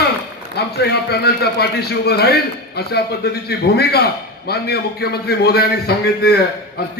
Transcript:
आमच्या ह्या पॅनलच्या पाठीशी उभं राहील, अशा पद्धतीची भूमिका माननीय मुख्यमंत्री महोदयांनी सांगितली आहे. आणि